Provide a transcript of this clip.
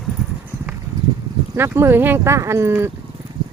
นับมือแห้งตาอัน